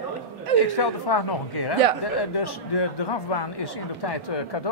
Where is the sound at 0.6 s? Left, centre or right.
Left.